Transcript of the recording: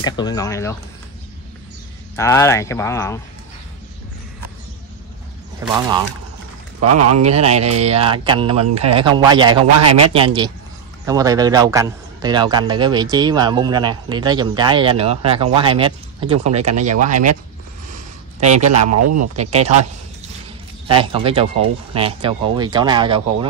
Cắt luôn cái ngọn này luôn. Đó là sẽ bỏ ngọn. Sẽ bỏ ngọn. Bỏ ngọn như thế này thì cành mình sẽ không quá dài, không quá 2 mét nha anh chị. Đúng rồi, từ đầu cành, từ cái vị trí mà bung ra nè, đi tới chùm trái ra nữa, ra không quá 2 mét. Nói chung không để cành nó dài quá 2 mét. Đây em sẽ làm mẫu một cái cây thôi. Đây còn cái chậu phụ nè, chậu phụ thì chỗ nào chậu phụ nó.